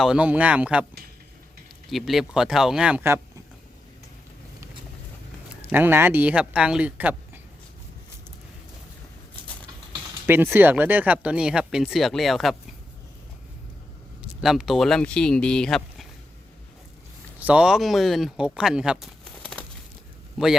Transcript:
านมงามครับ กีบเล็บขอเท้างามครับ หนังหนาดีครับอ่างลึกครับ เป็นเสือกแล้วเด้อครับ ตัวนี้ครับเป็นเสือกแล้วครับ ลำโตลำคิงดีครับ26,000ครับ บ่อยาก